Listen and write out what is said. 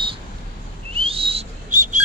(no speech)